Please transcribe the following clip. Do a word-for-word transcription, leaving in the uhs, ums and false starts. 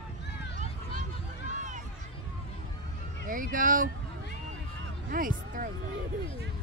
There you go. Nice throw.